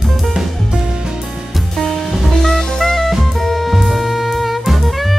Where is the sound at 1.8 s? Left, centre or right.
Centre.